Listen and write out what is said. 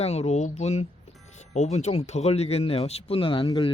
차량으로 5분 조금 더 걸리겠네요. 10분은 안 걸릴.